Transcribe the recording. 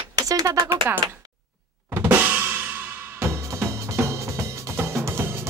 一緒に叩こうかな。